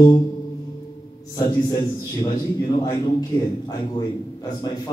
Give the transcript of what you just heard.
Sati says, Shivaji, you know, I don't care. I go in. That's my father.